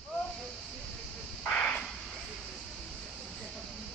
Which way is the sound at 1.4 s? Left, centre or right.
Left.